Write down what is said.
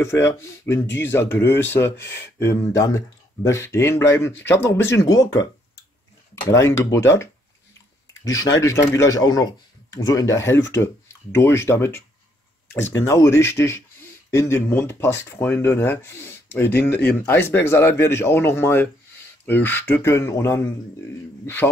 Ungefähr in dieser Größe dann bestehen bleiben. Ich habe noch ein bisschen Gurke reingebuttert. Die schneide ich dann vielleicht auch noch so in der Hälfte durch, damit es genau richtig in den Mund passt, Freunde. Ne? Den eben Eisbergsalat werde ich auch noch mal stückeln und dann schauen.